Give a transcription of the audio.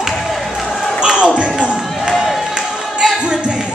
All day long. Every day.